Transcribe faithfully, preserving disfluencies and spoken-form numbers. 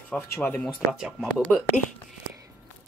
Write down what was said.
Fac ceva demonstrație acum, bă, bă. Eh.